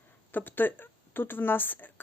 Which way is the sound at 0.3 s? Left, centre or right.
Left.